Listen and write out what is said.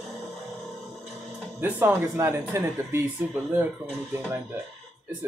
This song is not intended to be super lyrical or anything like that. It's